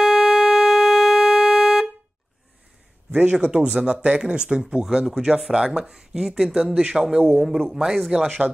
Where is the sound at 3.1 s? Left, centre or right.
Right.